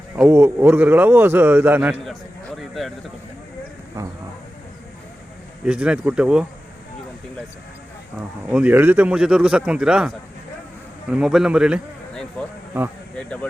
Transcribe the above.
ಅವು ಓರ್ಗರ್ಗಳವು ಇದಾ ನಾಟಿ? ಅವ್ರು ಇದ್ದ ಎರಡು ಜೊತೆ ಕೊಟ್ಟೆ. ಹಾಂ, ಎಷ್ಟು ದಿನ ಆಯ್ತು ಕೊಟ್ಟೆವು? ಈಗ ಒಂದು ತಿಂಗಳಾಯ್ತು ಸರ್. ಹಾಂ, ಒಂದು ಎರಡು ಜೊತೆ ಮೂರು ಜೊತೆವರೆಗೂ ಸಾಕೊಂತೀರಾ? ನಿಮ್ಮ ಮೊಬೈಲ್ ನಂಬರ್ ಹೇಳಿ. 94 8 double.